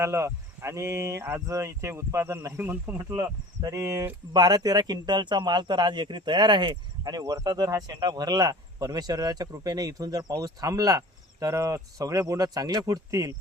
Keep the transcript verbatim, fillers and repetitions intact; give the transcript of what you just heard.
झालं आणि आज इथे उत्पादन नाही म्हणतो म्हटलं तरी बारा तेरा क्विंटलचा माल तर आज एकरी तयार आहे. आणि वरचा जर हा शेंडा भरला, परमेश्वराच्या कृपेने इथून जर पाऊस थांबला तर सगळे बोंड चांगले फुटतील.